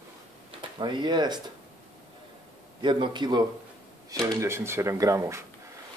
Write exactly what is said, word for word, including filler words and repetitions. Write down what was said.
No i jest. Jedno kilo siedemdziesiąt siedem gramów.